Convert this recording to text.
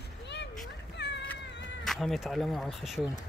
هم يتعلمون على الخشونة.